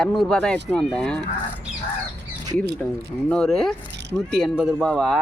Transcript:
200 ரூபா தான் எடுத்துன்னு வந்தேன். இருக்கட்டும் இருக்கட்டும். இன்னொரு 180 ரூபாவா?